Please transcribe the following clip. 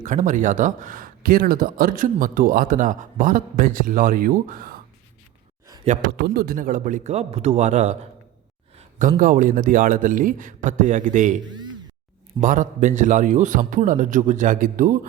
ಕಣ್ಮರೆಯಾದ ಕೇರಳದ ಅರ್ಜುನ್ ಮತ್ತು ಆತನ ಭಾರತ್ ಬೆಂಜ್ ಲಾರಿಯು 71 ದಿನಗಳ ಬಳಿಕ ಬುಧವಾರ ಗಂಗಾವಳಿ ನದಿ ಆಳದಲ್ಲಿ ಪತ್ತೆಯಾಗಿದೆ. ಭಾರತ್ ಬೆಂಜ್ ಲಾರಿಯು ಸಂಪೂರ್ಣ ನುಜ್ಜುಗುಜ್ಜಾಗಿದ್ದು.